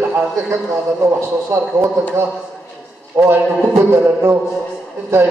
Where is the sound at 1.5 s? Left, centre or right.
Right.